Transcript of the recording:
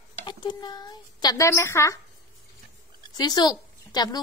ไอ้ตัวน้อย จับได้ไหมคะ สีสุข จับลูก